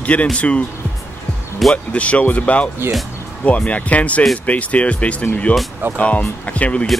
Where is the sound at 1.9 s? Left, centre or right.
Left.